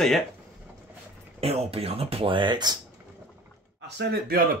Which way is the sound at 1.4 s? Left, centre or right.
Right.